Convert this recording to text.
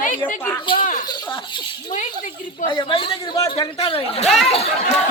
Mic దగ్గరికి పో, mic దగ్గరికి పో. అయ్యో, మైక్ దగ్గర బా జంగతాడు.